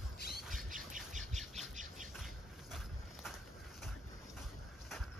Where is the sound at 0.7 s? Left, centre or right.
Right.